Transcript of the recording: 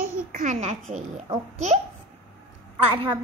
ही खाना चाहिए, ओके। और हम।